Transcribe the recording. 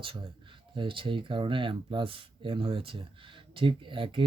হয়, তাই সেই কারণে M plus N হয়েছে। ঠিক একই।